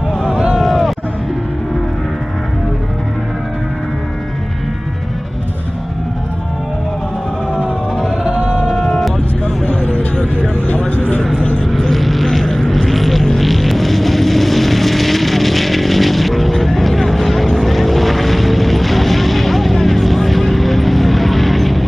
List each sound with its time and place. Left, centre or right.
0.6 s a sound: centre
8.3 s music: right
8.7 s vehicle: centre
9.7 s vehicle: left
10.9 s a sound: left
11.7 s vehicle: centre